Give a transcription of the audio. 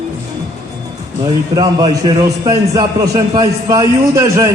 No i tramwaj się rozpędza, proszę Państwa, i uderzenie.